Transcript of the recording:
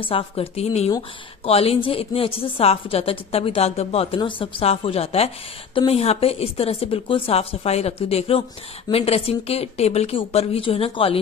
साफ करती ही नहीं हूँ। कॉलिन से इतने अच्छे से साफ हो जाता है, जितना भी दाग धब्बा होता है ना वो सब साफ हो जाता है। तो मैं यहाँ पे इस तरह से बिल्कुल साफ सफाई रखती हूँ। देख रहे हो, मैं ड्रेसिंग के टेबल के ऊपर भी जो है ना कॉलिन।